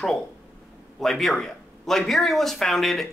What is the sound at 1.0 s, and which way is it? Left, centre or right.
Speech, centre.